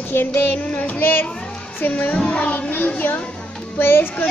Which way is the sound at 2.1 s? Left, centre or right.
Left.